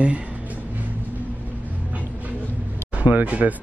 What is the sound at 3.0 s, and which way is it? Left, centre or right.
Speech, right.